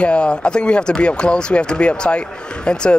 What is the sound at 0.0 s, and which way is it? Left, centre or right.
Speech, left.